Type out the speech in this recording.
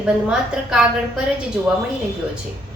પ્રતિબંધ માત્ર કાગળ પર જ જોવા મળી રહ્યો છે.